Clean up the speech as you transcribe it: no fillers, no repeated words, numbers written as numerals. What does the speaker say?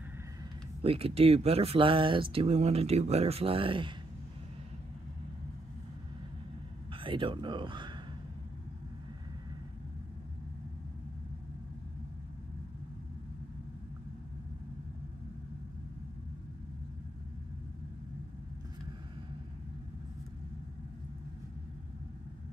We could do butterflies. Do we want to do butterfly? I don't know.